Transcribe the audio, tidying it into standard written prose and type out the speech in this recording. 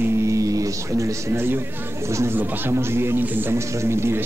Y en el escenario pues nos lo pasamos bien, intentamos transmitir.